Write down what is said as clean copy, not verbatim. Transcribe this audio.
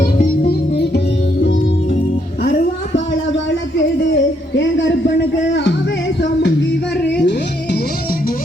அருவா பழ வழக்குது என் கருப்பனுக்கு ஆவேசம் முங்கி வருது.